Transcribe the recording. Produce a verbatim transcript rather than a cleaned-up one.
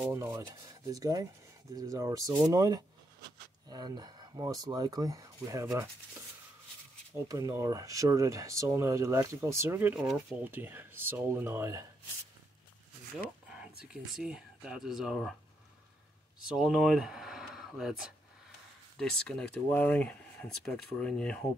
Solenoid. This guy, this is our solenoid, and most likely we have a open or shorted solenoid electrical circuit or faulty solenoid. There we go. As you can see, that is our solenoid. Let's disconnect the wiring, inspect for any open.